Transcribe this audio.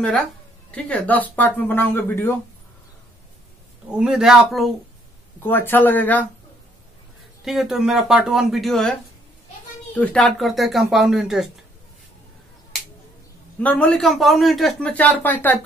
मेरा, ठीक है। 10 पार्ट में बनाऊंगा वीडियो, तो उम्मीद है आप लोग को अच्छा लगेगा, ठीक है। तो मेरा पार्ट 1 वीडियो है, तो स्टार्ट करते हैं compound interest. Normally compound interest में 4-5 टाइप।